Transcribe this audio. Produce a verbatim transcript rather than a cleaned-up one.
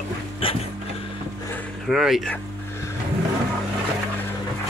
Right.